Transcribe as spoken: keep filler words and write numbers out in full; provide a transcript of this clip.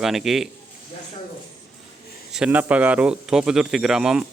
భాగానికి చిన్నప్ప గారు, తోపుదుర్తి గ్రామం.